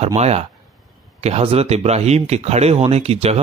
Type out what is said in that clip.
फरमाया कि हज़रत इब्राहीम के खड़े होने की जगह।